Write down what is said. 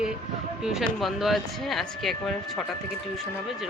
Tuition বন্ধ আছে আজকে, একবারে 6টা থেকে টিউশন হবে।